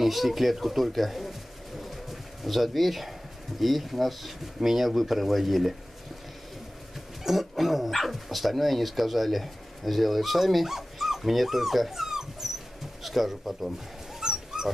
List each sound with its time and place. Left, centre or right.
0.0 s speech: centre
2.4 s speech: centre
7.2 s speech: centre
14.2 s dog: centre